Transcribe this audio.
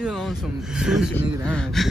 On some switch nigga down.